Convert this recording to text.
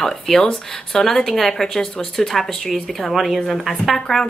How it feels. So another thing that I purchased was two tapestries because I want to use them as backgrounds.